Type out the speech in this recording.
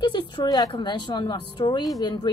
This is truly a conventional noir story being